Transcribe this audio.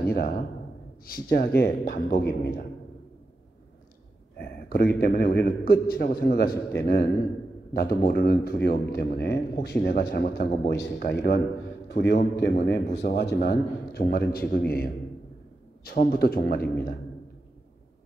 아니라 시작의 반복입니다. 그렇기 때문에 우리는 끝이라고 생각하실 때는 나도 모르는 두려움 때문에 혹시 내가 잘못한 거 뭐 있을까 이런 두려움 때문에 무서워하지만 종말은 지금이에요. 처음부터 종말입니다.